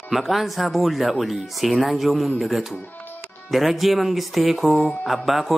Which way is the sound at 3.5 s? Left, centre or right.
Centre.